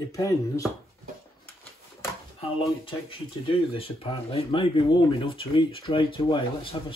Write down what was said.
Depends how long it takes you to do this, apparently. It may be warm enough to eat straight away. Let's have a